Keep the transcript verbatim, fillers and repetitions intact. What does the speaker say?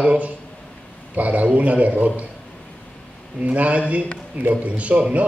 Para una derrota. Nadie lo pensó, no.